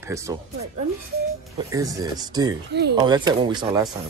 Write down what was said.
Pistol. Wait, let me see. What is this, dude? Wait. Oh, that's that one we saw last time.